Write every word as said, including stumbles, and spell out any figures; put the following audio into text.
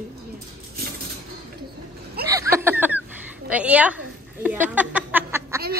Iya. Yeah.